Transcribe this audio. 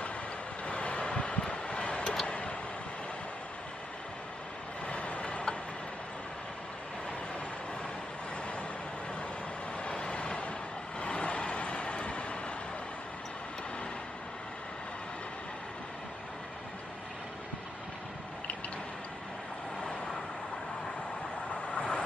(no speech)